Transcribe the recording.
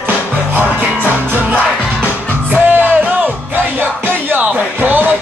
せーの、ガイアガイア。